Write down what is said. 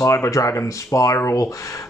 Cyber Dragon Spiral.